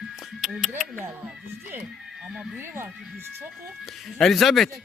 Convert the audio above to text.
Öldürə bilərlər, düzdür? Amma biri var ki, biz çoxuq. Elizabeth.